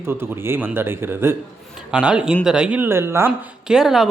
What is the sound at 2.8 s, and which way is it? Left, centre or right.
Speech, right.